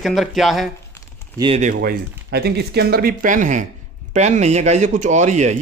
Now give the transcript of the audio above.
इसके अंदर क्या है ये देखो guys, I think इसके अंदर भी पेन है, पेन नहीं है गाइस, ये कुछ और ही है।